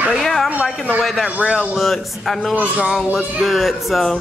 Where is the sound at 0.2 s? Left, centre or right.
Centre.